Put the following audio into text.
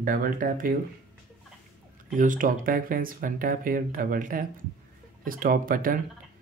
Double tap here. Use TalkBack friends, one tap here, double tap, stop button.